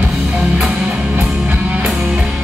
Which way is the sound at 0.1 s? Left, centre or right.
Centre.